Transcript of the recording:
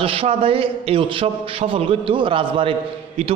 রাজস্ব আদায়ে এই উৎসব সফল গইত্তো রাজবাড়িত।